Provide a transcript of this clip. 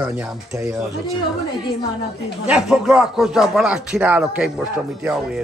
Anyám teje az. Ne foglalkozz abban, azt csinálok én most, amit jó.